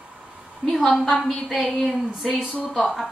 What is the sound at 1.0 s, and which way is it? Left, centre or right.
A woman's voice, centre.